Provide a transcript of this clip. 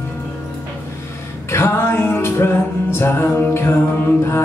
Kind friends and companions.